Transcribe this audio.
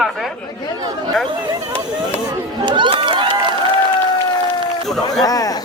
আছে। হ্যাঁ।